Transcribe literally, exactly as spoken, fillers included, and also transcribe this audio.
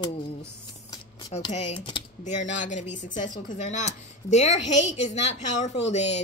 Fools. Okay? They're not gonna be successful because they're not, their hate is not powerful than